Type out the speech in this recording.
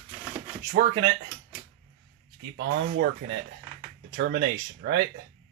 Just working it. Just keep on working it. Determination, right?